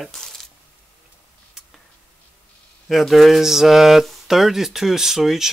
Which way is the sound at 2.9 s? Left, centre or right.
Centre.